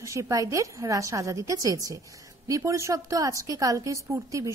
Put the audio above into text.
সিপাহীদের সাজা দিতে চেয়েছে। বিপরীত শব্দ আজকে, কালকে, স্ফূর্তি।